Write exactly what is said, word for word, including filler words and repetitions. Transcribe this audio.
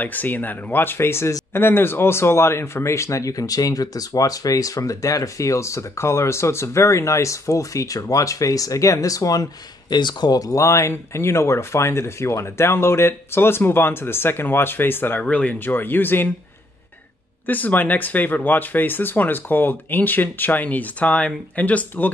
Like seeing that in watch faces. And then there's also a lot of information that you can change with this watch face, from the data fields to the colors. So it's a very nice full-featured watch face. Again, this one is called Line, and you know where to find it if you want to download it. So let's move on to the second watch face that I really enjoy using. This is my next favorite watch face. This one is called Ancient Chinese Time, and just look